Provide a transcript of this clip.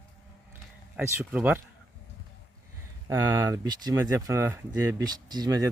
আজ শুক্রবার, আর বৃষ্টির মাঝে আপনারা যে বৃষ্টির মাঝে।